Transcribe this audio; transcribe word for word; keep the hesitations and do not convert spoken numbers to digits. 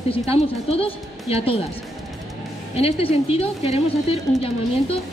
Necesitamos a todos y a todas. En este sentido, queremos hacer un llamamiento.